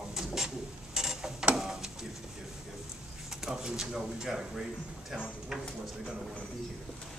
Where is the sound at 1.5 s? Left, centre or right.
Centre.